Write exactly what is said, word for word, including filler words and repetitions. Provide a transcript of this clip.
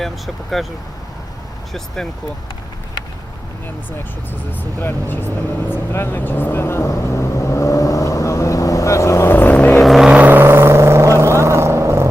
Я вам ще покажу частинку. Я не знаю, що це за центральна частина, не центральна частина. Але покажу вам, це, здається, парламент.